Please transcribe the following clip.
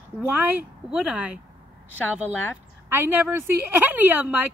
Why would I? Shalva laughed. I never see any of my